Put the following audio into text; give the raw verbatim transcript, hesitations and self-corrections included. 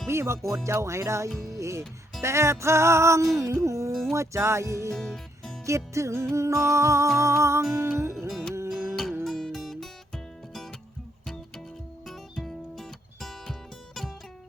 มีว่าโกรธเจ้าให้ได้ แต่ทางหัวใจ คิดถึงน้อง